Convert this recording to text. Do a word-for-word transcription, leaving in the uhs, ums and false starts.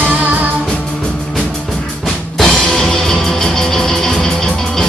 Now.